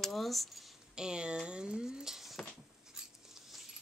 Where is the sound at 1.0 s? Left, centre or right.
Centre.